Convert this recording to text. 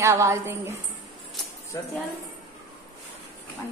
आवाज देंगे। चल।